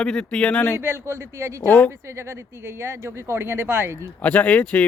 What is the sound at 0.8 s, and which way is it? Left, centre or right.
Speech, right.